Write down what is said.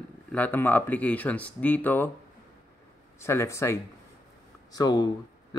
Lahat ng mga applications dito sa left side. So,